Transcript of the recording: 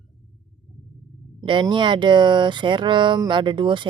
Dan ni ada serum, ada dua.